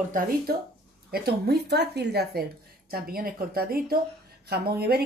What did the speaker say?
Cortaditos. Esto es muy fácil de hacer. Champiñones cortaditos, jamón ibérico.